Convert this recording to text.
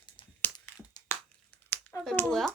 아, 뭐야?